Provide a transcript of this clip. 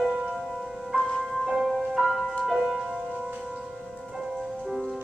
(no speech)